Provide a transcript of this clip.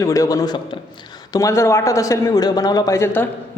Video बनवू शकतो. तुम्हाला जर वाटत असेल मी व्हिडिओ बनवला पाहिजे तर.